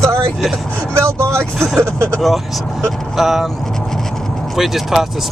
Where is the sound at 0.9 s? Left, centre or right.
Right.